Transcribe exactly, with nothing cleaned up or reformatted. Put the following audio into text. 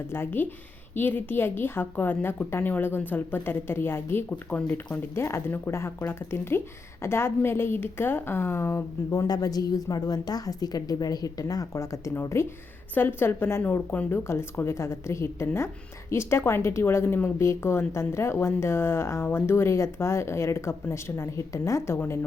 ಬದಲಾಗಿ ಈ ರೀತಿಯಾಗಿ ಹಾಕೋ ಅದನ್ನ ಕುಟ್ಟಾಣಿ ಒಳಗೆ ಒಂದು ಸ್ವಲ್ಪ ತರಿ ತರಿಯಾಗಿ ಕುಟ್ಕೊಂಡು ಇಟ್ಕೊಂಡಿದ್ದೆ, ಅದನ್ನು ಕೂಡ ಹಾಕ್ಕೊಳಕತ್ತೀನಿ ರೀ. ಅದಾದಮೇಲೆ ಇದಕ್ಕೆ ಬೋಂಡಾ ಬಜ್ಜಿಗೆ ಯೂಸ್ ಮಾಡುವಂಥ ಹಸಿ ಕಡಲೆಬೇಳೆ ಹಿಟ್ಟನ್ನು ಹಾಕ್ಕೊಳಕತ್ತೀನಿ ನೋಡಿರಿ. ಸ್ವಲ್ಪ ಸ್ವಲ್ಪನ ನೋಡಿಕೊಂಡು ಕಲಿಸ್ಕೊಳ್ಬೇಕಾಗತ್ತೆ ರೀ ಹಿಟ್ಟನ್ನು. ಇಷ್ಟ ಕ್ವಾಂಟಿಟಿ ಒಳಗೆ ನಿಮಗೆ ಬೇಕು ಅಂತಂದ್ರೆ ಒಂದು ಒಂದೂವರೆಗೆ ಅಥವಾ ಎರಡು ಕಪ್ನಷ್ಟು ನಾನು ಹಿಟ್ಟನ್ನು ತೊಗೊಂಡೆ.